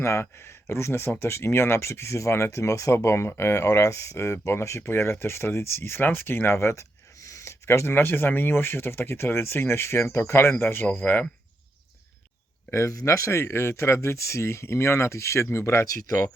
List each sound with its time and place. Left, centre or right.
0.0 s speech: left
12.7 s speech: left